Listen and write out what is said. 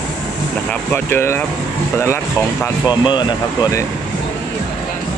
นะครับ ก็เจอแล้วนะครับสัญลักษณ์ของ Transformer นะครับตัวนี้